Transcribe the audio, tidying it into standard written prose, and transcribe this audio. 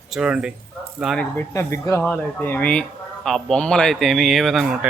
చూడండి, దానికి పెట్టిన విగ్రహాలు అయితే ఏమి, ఆ బొమ్మలు అయితే ఏమి, ఏ విధంగా ఉంటాయి.